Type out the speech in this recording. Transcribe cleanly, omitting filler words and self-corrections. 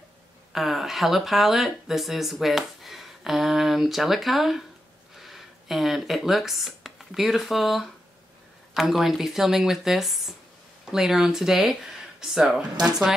Hella palette. This is with Angelica, and it looks beautiful. I'm going to be filming with this later on today, so that's why.